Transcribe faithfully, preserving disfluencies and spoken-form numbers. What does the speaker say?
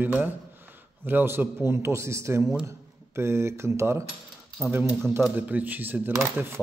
Vreau să pun tot sistemul pe cântar. Avem un cântar de precizie de la Tefal.